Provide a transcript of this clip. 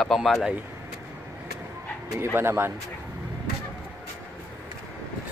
Pang malay. Yung iba naman.